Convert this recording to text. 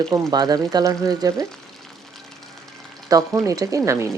এরকম বাদামি কালার হয়ে যাবে, তখন এটাকে নামিয়ে।